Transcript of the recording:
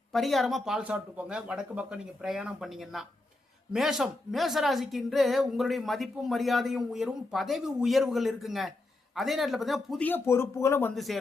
பரிகாரமாக பால் சாப்பிட்டு போங்க. வடக்கு பக்கம் நீங்கள் பிரயாணம் பண்ணீங்கன்னா. மேஷராசிக்கு இன்று உங்களுடைய மதிப்பும் மரியாதையும் உயரும், பதவி உயர்வுகள் இருக்குங்க. அதே நேரத்தில் பார்த்தீங்கன்னா புதிய பொறுப்புகளும் வந்து சேரும்.